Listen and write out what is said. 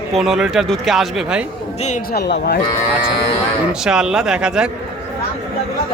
15 litre দুধ কি আসবে ভাই? জি ইনশাল্লাহ ভাই। আচ্ছা ইনশাআল্লাহ, দেখা যাক।